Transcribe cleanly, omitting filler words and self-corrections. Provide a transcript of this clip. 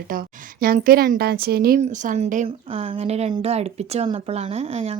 കേട്ടോ. ഞങ്ങൾക്ക് രണ്ടാം ശനിയും സൺഡേയും അങ്ങനെ രണ്ടും അടുപ്പിച്ച് വന്നപ്പോഴാണ്.